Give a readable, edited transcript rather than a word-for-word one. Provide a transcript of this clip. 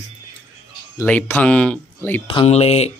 Leiphang, leiphang le.